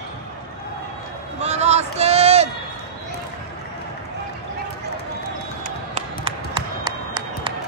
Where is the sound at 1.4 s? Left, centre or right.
Right.